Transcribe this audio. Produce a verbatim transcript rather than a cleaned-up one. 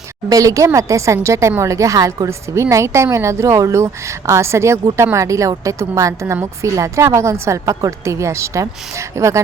ಬೆಳಿಗ್ಗೆ ಮತ್ತು ಸಂಜೆ ಟೈಮ್ ಅವಳಿಗೆ ಹಾಲು ಕುಡಿಸ್ತೀವಿ. ನೈಟ್ ಟೈಮ್ ಏನಾದರೂ ಅವಳು ಸರಿಯಾಗಿ ಊಟ ಮಾಡಿಲ್ಲ, ಹೊಟ್ಟೆ ತುಂಬ ಅಂತ ನಮಗೆ ಫೀಲ್ ಆದರೆ ಆವಾಗ ಒಂದು ಸ್ವಲ್ಪ ಕೊಡ್ತೀವಿ ಅಷ್ಟೇ. ಇವಾಗ.